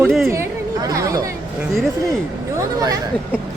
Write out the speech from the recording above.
Seriously.